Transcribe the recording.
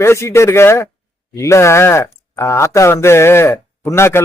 பேசிக்கிட்டே இருக்க? இல்ல ஆத்தா வந்து புண்ணாக்கல்.